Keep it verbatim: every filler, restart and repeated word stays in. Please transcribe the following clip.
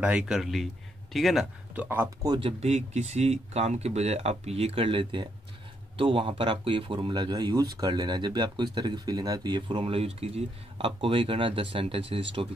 पढ़ाई कर ली, ठीक है ना। तो आपको जब भी किसी काम के बजाय आप ये कर लेते हैं तो वहाँ पर आपको ये फॉर्मूला जो है यूज़ कर लेना है। जब भी आपको इस तरह की फीलिंग आए तो ये फॉर्मूला यूज़ कीजिए। आपको वही करना है, दस सेंटेंसेस इस टॉपिक।